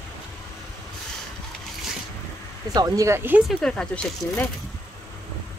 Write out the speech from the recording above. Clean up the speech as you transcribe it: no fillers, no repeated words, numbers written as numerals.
그래서 언니가 흰색을 가져오셨길래.